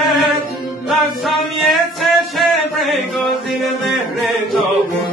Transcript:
Tash sa vjet se she prej gozin dhe.